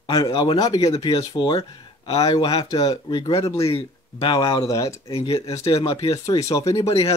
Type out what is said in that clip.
I will not be getting the PS4. I will have to regrettably bow out of that and stay with my PS3. So if anybody has